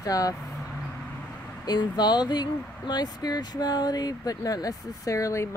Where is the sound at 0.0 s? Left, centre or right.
Left.